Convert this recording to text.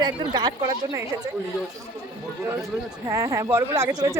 একজন গার্ড করার জন্য এসেছে। হ্যাঁ হ্যাঁ, বড়গুলো আগে চলেছে।